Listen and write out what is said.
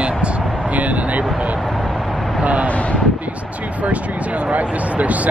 In a neighborhood. These two first trees here on the right, this is their